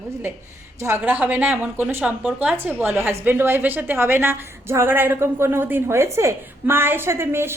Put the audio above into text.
বুঝলে? ঝগড়া হবে না এমন কোনো সম্পর্ক আছে বলো? হাজব্যান্ড ওয়াইফের সাথে হবে না ঝগড়া, এরকম কোনো দিন হয়েছে? মায়ের সাথে মেয়ের।